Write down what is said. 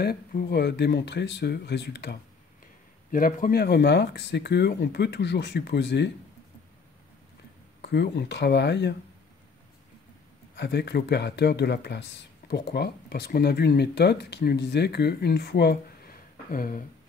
Pour démontrer ce résultat? Bien, la première remarque, c'est qu'on peut toujours supposer qu'on travaille avec l'opérateur de Laplace. Pourquoi? Parce qu'on a vu une méthode qui nous disait qu'une fois